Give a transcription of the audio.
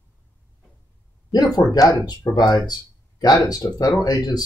Uniform Guidance provides guidance to federal agencies.